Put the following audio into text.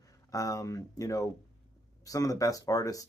You know, some of the best artists.